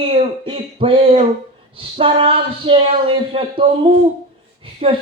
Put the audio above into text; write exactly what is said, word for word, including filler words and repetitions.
І пив, старався я лише тому, що.